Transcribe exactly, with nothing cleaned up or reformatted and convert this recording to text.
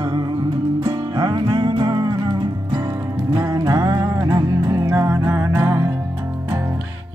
Na, na, na, na, na, na, na, na, na.